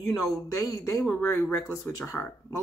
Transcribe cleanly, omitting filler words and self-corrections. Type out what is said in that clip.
You know, they were very reckless with your heart.